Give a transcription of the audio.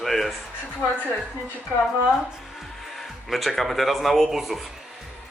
Źle jest. Sytuacja jest nieciekawa. My czekamy teraz na łobuzów.